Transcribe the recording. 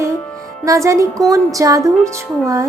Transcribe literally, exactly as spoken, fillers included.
না জানি কোন জাদুর ছোঁয়ায়।